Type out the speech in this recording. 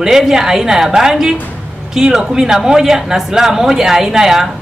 Kulevya aina ya bangi kilo 11 na silaha moja aina ya